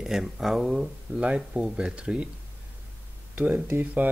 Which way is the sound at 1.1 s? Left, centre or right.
Centre.